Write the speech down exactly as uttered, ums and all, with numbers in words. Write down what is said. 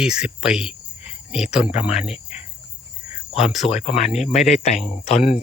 ยี่สิบ ปี นี่ต้นประมาณนี้ ความสวยประมาณนี้ไม่ได้แต่งตอน